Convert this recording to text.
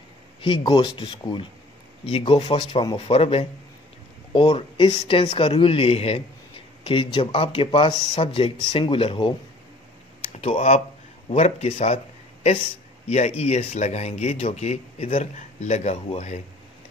He goes to school. ये go first form of verb है और इस टेंस का रूल ये है कि जब आपके पास सब्जेक्ट सिंगुलर हो तो आप वर्ब के साथ एस या ES लगाएंगे, जो कि इधर लगा हुआ है।